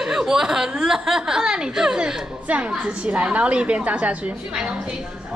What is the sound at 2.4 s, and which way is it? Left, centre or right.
A woman's voice, right.